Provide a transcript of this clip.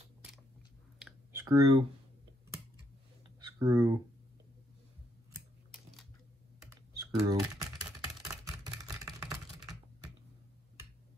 Screw, screw, screw.